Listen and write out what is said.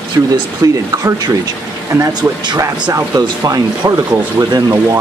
through this pleated cartridge, and that's what traps out those fine particles within the water.